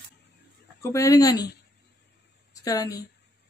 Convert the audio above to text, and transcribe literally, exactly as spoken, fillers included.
Kau pernah dengar ni? Sekarang ni.